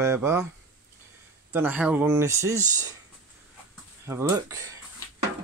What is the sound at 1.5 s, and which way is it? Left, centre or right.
Speech, centre.